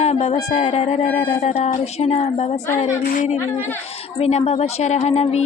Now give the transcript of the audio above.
பவ சரரரரரரருஷண பவ சரி வினபவ சரஹண.